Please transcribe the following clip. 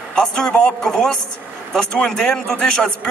Hast du überhaupt gewusst, dass du, indem du dich als